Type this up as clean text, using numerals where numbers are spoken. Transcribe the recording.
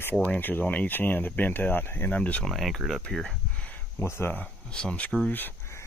4 inches on each end bent out, and I'm just going to anchor it up here with some screws.